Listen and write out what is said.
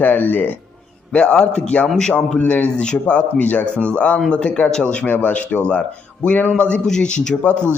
Yeterli. Ve artık yanmış ampullerinizi çöpe atmayacaksınız. Anında tekrar çalışmaya başlıyorlar. Bu inanılmaz ipucu için çöpe atılacak.